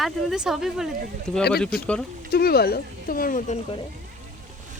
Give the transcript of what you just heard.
আর তুমি তো সবই বলে দিলে। তুমি আবার রিপিট করো। তুমি বলো তোমার মতন করে।